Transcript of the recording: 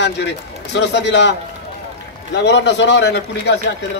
Piangere, sono stati la colonna sonora in alcuni casi anche della